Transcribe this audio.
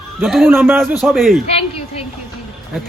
যতগুলো নাম্বার আসবে সব এই। Thank you, thank you, thank you.